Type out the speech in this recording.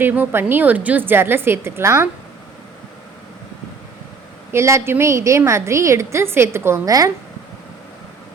Remove பண்ணி ஒரு juice ஜாரில் சேர்த்துக்கலாம். எல்லாத்தையுமே இதே மாதிரி எடுத்து சேர்த்துக்கோங்க.